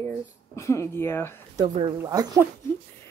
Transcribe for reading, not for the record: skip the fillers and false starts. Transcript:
Yeah, the very loud one.